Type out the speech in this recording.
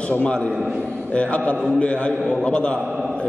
Soomaaliya aqal uu leeyahay oo labada.